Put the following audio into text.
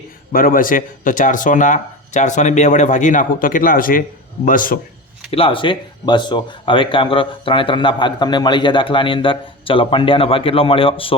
બરોબર છે? તો 400ના 400ને બે વડે ભાગી નાખું તો કેટલા આવશે? 200. કેટલા આવશે? 200. હવે એક કામ કરો, ત્રણે ત્રણના ભાગ તમને મળી જાય દાખલાની અંદર. ચલો, પંડ્યાનો ભાગ કેટલો મળ્યો? 100.